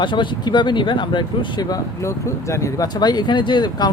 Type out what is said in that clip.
পাশাপাশি কীভাবে নেবেন আমরা একটু সেবাগুলো একটু জানিয়ে দিব। আচ্ছা ভাই, এখানে যে